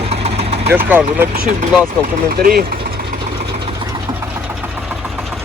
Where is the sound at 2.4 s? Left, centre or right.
Right.